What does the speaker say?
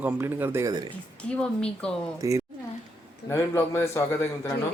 Complaint कर देगा तेरे. किसकी मम्मी को? नवीन ब्लॉगमध्ये स्वागत आहे मित्रांनो.